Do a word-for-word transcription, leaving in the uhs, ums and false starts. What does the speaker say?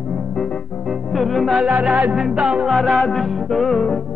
Türmələrə, zindanlara düşdüm.